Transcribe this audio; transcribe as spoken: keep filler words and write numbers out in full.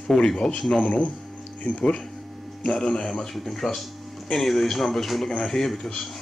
forty volts nominal input. Now, I don't know how much we can trust any of these numbers we're looking at here because